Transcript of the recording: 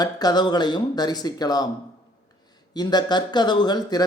கற்கதவுகளையும் தரிசிக்கலாம். இந்த கற்கதவுகள்.